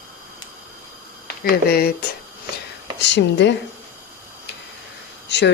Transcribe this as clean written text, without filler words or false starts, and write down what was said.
Evet. Şimdi şöyle.